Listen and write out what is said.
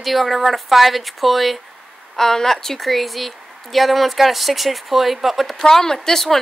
I'm going to run a 5-inch pulley, not too crazy. The other one's got a 6-inch pulley, but what the problem with this one